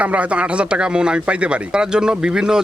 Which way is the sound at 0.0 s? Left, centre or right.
Right.